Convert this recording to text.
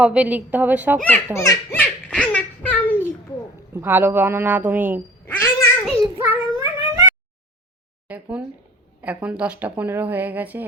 হবে, লিখতে হবে, সব করতে হবে। ভালো বানাও না তুমি। দেখুন এখন 10টা 15 হয়ে গেছে।